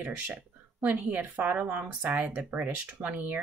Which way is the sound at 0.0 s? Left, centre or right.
Right.